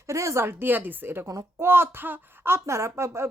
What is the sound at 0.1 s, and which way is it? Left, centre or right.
Speech, right.